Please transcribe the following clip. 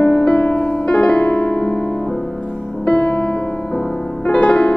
(no speech)